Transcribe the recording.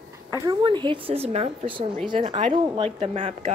Everyone hates this map for some reason. I don't like the map, guys.